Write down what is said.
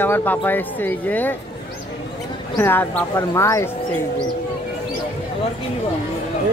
আমার পাপা এসছে এই যে, আর পাপার মা এসছে এই যে।